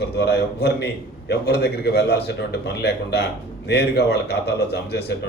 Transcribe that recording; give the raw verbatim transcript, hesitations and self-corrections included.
ద్వారా ఎవరిని ఎవరి దగ్గరికి వెళ్లాల్సినటువంటి పని లేకుండా నేరుగా వాళ్ళ ఖాతాలో జమ చేసేటువంటి.